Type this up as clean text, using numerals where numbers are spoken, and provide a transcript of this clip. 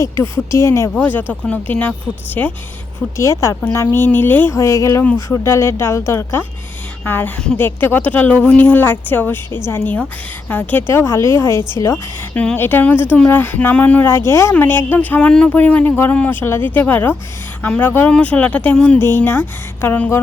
একটু ফুটিয়ে নেব যতক্ষণ অবধি না ফুটছে। ফুটিয়ে তারপর নামিয়ে নিলেই হয়ে গেল মুসুর ডালের ডাল তড়কা। আর দেখতে কতটা লোভনীয় লাগছে অবশ্যই জানিও, খেতেও ভালোই হয়েছিল। এটার মধ্যে তোমরা নামানোর আগে মানে একদম সামান্য পরিমাণে গরম মশলা দিতে পারো। আমরা গরম মশলাটা তেমন দিই না, কারণ গরম